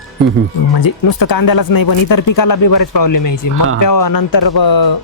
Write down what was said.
म्हणजे नुसतं कांद्यालाच नाही, पण इतर पिकाला बी बरेच प्रॉब्लेम यायचे. मग तेव्हा नंतर.